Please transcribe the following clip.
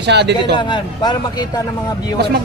Sa dito. Kailangan para makita ng mga viewers. Mas.